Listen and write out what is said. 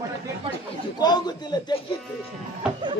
கோகுத்துல தெக்கித்து.